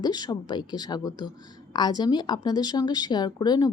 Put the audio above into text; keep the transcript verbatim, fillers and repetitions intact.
সবাইকে স্বাগত। আজ আমি আপনাদের সঙ্গে শেয়ার করে নেব।